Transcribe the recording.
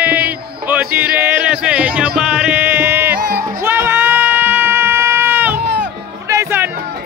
O dire refe jambare. Waaw waaw, ndeysaan.